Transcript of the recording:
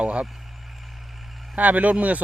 ครับ ถ้าเป็นรถมือ